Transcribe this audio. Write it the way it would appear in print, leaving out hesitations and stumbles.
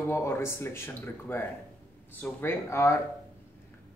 Or reselection required? So when are